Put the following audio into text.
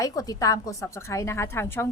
กดติดตามกด Subscribe นะคะ ทางช่อง